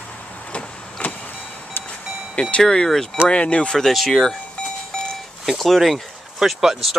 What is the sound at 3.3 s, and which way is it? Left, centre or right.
Speech, left.